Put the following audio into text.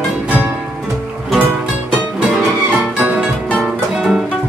(no speech)